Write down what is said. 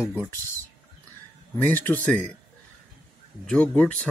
Goods. Means to say, जो goods.